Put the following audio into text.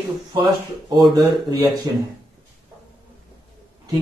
First order reaction है। ठीक।